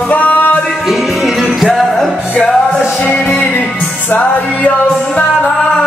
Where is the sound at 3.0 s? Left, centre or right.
Left.